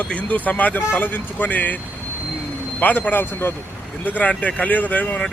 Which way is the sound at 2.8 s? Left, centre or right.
Left.